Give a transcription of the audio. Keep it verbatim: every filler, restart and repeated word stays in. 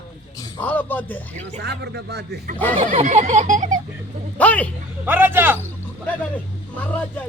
ஆளை பார்த்து. இவன் சாப்பிடறத பார்த்து. ஏய், மகாராஜா. டேய், டேய், டேய், மகாராஜா.